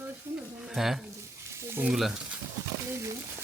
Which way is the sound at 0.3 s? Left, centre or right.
Right.